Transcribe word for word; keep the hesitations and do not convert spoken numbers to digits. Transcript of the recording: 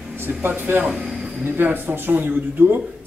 C'est pas de faire une hyper extension au niveau du dos.